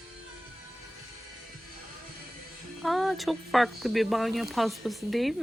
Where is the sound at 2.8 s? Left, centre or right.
Centre.